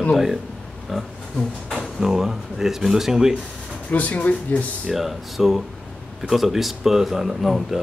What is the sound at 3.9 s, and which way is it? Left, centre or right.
Speech, left.